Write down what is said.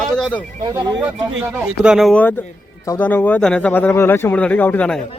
1490, 1490 धान्याचा बाजारभाव झाला. 100साठी गावठी धाना आहे.